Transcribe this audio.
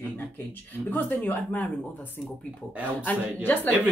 In a cage, because then you're admiring all the single people. Outside, and just like.